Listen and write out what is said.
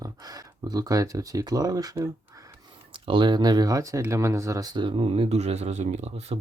Викликається цією клавішею. Але навігація для мене зараз, ну, не дуже зрозуміла.